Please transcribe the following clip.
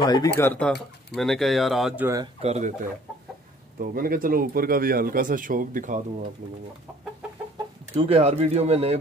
भाई भी घर था, मैंने कहा यार आज जो है कर देते हैं, तो मैंने कहा चलो ऊपर का भी हल्का सा शौक दिखा दूँ आप लोगों को, क्योंकि हर वीडियो में नए।